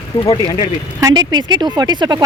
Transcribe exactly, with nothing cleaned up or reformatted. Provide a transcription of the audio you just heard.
Two forty hundred piece. Hundred ಪೀಸ್ಗೆ two forty. ಸ್ವಲ್ಪ.